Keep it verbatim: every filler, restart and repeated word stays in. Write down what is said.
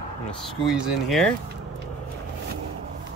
I'm gonna squeeze in here.